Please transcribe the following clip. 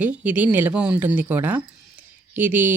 ఇది నిల్వ ఉంటుంది కూడా. ఇది.